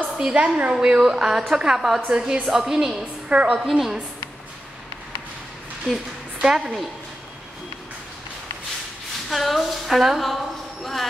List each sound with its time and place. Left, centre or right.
0.4 s a woman's voice: right
0.7 s speech: centre
3.3 s a woman's voice: right
3.6 s a woman's voice: centre
6.4 s speech: centre
9.3 s a woman's voice: centre